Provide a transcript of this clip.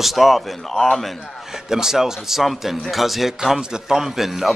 Starving, arming themselves with something, 'cause here comes the thumping of